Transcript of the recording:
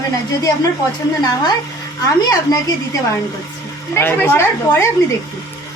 না, যদি আপনার পছন্দ না হয় আমি আপনাকে দিতে বারণ করছি। বেশি বেশি করার পরে আপনি দেখুন।